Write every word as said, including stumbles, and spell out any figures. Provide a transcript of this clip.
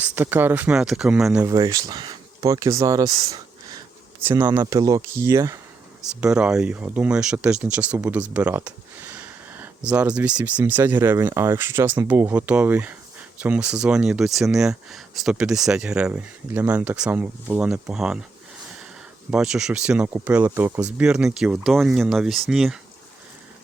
Ось така арифметика в мене вийшла. Поки зараз ціна на пилок є, збираю його. Думаю, що тиждень часу буду збирати. Зараз двісті вісімдесят гривень, а якщо чесно, був готовий в цьому сезоні до ціни сто п'ятдесят гривень. Для мене так само було непогано. Бачу, що всі накупили пилкозбірників, донні, навісні.